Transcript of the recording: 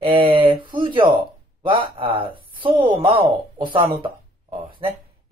扶助は、相馬を治むとですね。